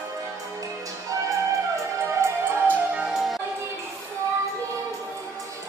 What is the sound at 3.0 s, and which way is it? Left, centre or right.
Music, centre.